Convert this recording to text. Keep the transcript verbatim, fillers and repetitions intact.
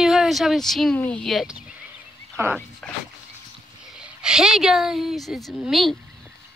You guys haven't seen me yet. Hold on. Hey guys, it's me.